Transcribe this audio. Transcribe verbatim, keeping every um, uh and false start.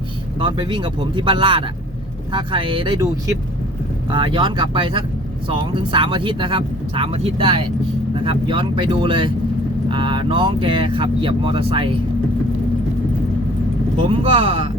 ตอนไปวิ่งกับผมที่บ้านลาดอ่ะ ถ้าใครได้ดูคลิป อ่าย้อนกลับไปสักสองถึงสามอาทิตย์นะครับสามอาทิตย์ได้นะครับ ย้อนไปดูเลย อ่าน้องแกขับเหยียบมอเตอร์ไซค์ ผมก็